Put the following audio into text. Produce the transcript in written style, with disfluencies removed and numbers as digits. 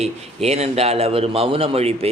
ஏனென்றால் அவர் மௌன மொழி.